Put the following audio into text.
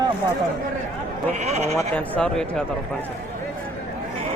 38,000 rate ಹೇಳ್ತಾರೆ friends.